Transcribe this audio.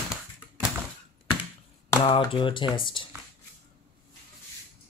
Now do a test.